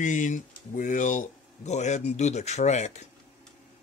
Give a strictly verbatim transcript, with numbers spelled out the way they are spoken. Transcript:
We'll go ahead and do the track.